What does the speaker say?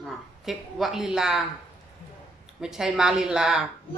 เทพวลีลา ไม่ใช่มาลีลา